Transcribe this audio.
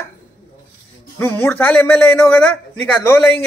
నువ్వు 3 సార్లు ఎమ్మెల్యే అయినావు కదా, నీకు ఆ లో లయింగ్.